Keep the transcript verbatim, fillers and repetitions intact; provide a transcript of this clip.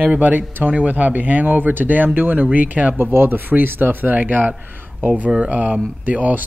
Hey everybody, Tony with Hobby Hangover. Today I'm doing a recap of all the free stuff that I got over um, the All